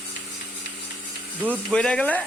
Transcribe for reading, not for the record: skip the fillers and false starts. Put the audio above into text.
দুধ বইরা গেলে।